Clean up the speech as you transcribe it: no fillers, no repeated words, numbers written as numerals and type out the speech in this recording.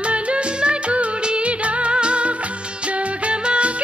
കൂടിടാം. ലോകമാകെ.